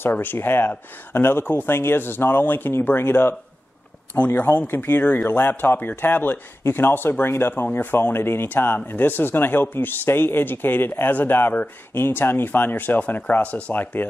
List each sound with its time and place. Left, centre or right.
0.0 s speech: left